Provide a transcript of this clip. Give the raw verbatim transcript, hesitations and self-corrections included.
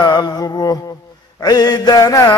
الضره. عيدنا.